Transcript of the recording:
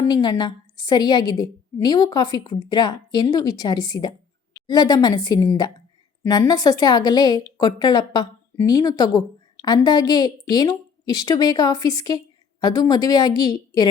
Morning ಅಣ್ಣ, ಸರಿಯಾಗಿದೆ. ನೀವು ಕಾಫಿ ಕುಡಿದ್ರಾ ಎಂದು ವಿಚಾರಿಸಿದ. ಒಲ್ಲದ ಮನಸ್ಸಿನಿಂದ. ನನ್ನ ಸೊಸೆ ಆಗಲೇ ಕೊಟ್ಟಳಪ್ಪ, ನೀನು ತಗೋ. ಅಂದಹಾಗೆ ಏನು ಇಷ್ಟು ಬೇಗ ಆಫೀಸ್ಗೆ? ಅದು ಮದುವೆಯಾಗಿ.